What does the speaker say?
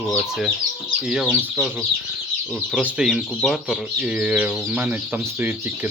Ситуація. І я вам скажу, простий інкубатор, і в мене там стоїть тільки.